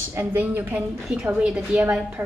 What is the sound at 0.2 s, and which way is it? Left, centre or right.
Speech, right.